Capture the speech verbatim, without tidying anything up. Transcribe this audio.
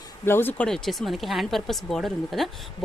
Blouse కూడా వచ్చేసి మనకి hand purpose border ఉంది కదా.